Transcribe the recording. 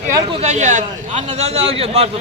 હરખું થાય, આના દાદા આવશે 1200.